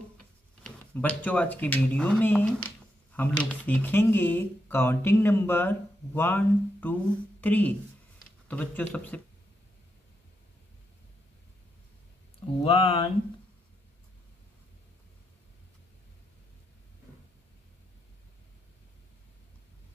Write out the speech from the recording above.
बच्चों आज की वीडियो में हम लोग सीखेंगे काउंटिंग नंबर 1 2 3। तो बच्चों सबसे 1।